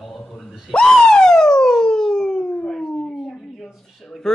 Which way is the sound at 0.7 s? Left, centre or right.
Centre.